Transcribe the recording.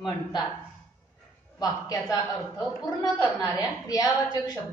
म्हणतात. वाक्याचा अर्थ पूर्ण करणाऱ्या क्रियावाचक शब्द.